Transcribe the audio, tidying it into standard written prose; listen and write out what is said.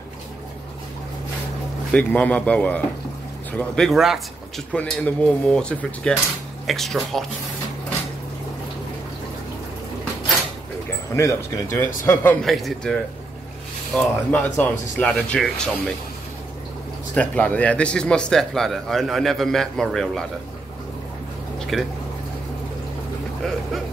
Big Mama Boa. So I've got a big rat. I'm just putting it in the warm water for it to get extra hot. There we go. I knew that was going to do it, so I made it do it. Oh, the amount of times this ladder jerks on me. Step ladder, yeah, this is my step ladder. I never met my real ladder. Just kidding.